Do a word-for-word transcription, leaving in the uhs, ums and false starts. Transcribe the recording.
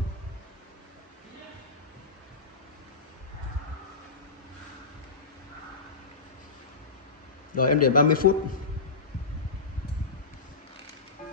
Rồi em để ba mươi phút.